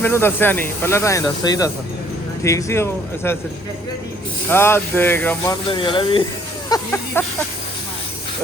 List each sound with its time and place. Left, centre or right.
0.0 s speech: centre
4.4 s speech: centre